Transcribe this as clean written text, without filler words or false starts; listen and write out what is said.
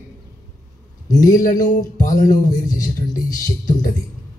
నీళ్లను పాలను వేరు చేసేటువంటి శక్తి ఉంటుంది.